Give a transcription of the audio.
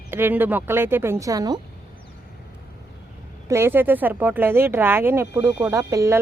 రెండు మొక్కలైతే పెంచాను. ప్లేస్ అయితే సరిపోవట్లేదు. ఈ డ్రాగన్ ఎప్పుడు కూడా పిల్లలు.